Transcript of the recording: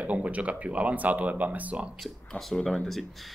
Comunque gioca più avanzato e va messo anche. Sì, assolutamente sì.